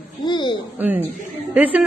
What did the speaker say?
Resim.